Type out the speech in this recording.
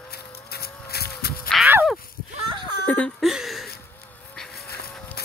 Au!